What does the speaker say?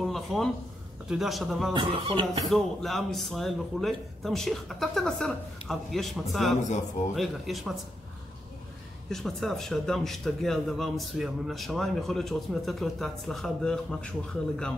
נכון, אתה יודע שהדבר הזה יכול לעזור לעם ישראל וכולי, תמשיך, אתה תנסה. יש מצב. אז למה זה הפרעות? רגע, יש מצב שאדם משתגע על דבר מסוים, ומן השמיים יכול להיות שרוצים לתת לו את ההצלחה דרך משהו אחר לגמרי.